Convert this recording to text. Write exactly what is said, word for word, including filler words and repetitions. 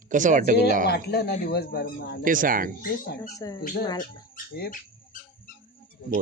कसं वाटतं तुला? जे वाटलं ना दिवसभर मला ते सांग. ते सांग. तुझं असं मला हे. बोल.